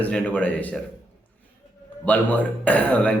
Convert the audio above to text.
President కూడా చేశారు. బల్మూరి.